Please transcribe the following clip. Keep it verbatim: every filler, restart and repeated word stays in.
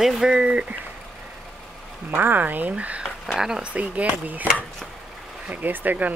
Delivered mine, but I don't see Gabby's. I guess they're gonna.